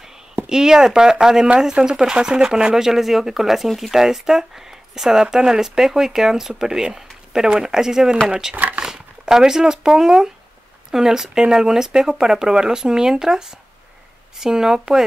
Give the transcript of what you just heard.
Y además están súper fácil de ponerlos. Ya les digo que con la cintita esta se adaptan al espejo y quedan súper bien. Pero bueno, así se ven de noche. A ver si los pongo en algún espejo para probarlos mientras. Si no, pues.